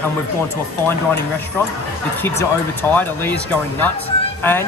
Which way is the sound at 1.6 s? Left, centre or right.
Centre.